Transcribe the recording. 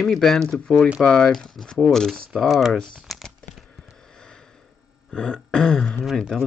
Jamie Benn to 45 for the Stars. All right, that